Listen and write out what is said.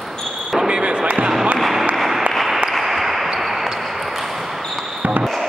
Komm, Mewis, weiter, komm!